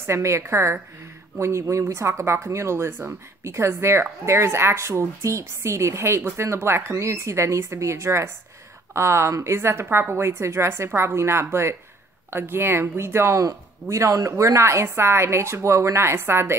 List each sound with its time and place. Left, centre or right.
0.0 s a woman's voice: right